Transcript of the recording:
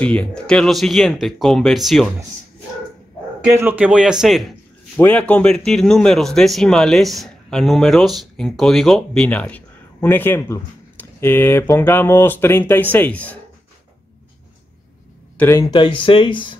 Siguiente. ¿Qué es lo siguiente? Conversiones. ¿Qué es lo que voy a hacer? Voy a convertir números decimales a números en código binario. Un ejemplo, pongamos 36. 36.